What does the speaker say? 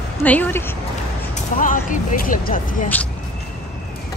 नहीं हो रही, वहाँ आके ब्रेक लग जाती है।